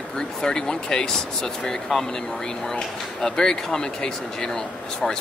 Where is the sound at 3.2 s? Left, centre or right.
Centre.